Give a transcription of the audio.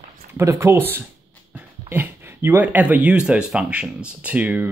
But of course, you won't ever use those functions to